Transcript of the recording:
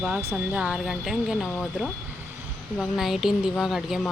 ಇವಾಗ ಸಂಜೆ 6 ಗಂಟೆ ಹಂಗೆ ನಾವು ಹೋದರು. ಇವಾಗ ನೈಟಿಂದ ಇವಾಗ ಅಡುಗೆ.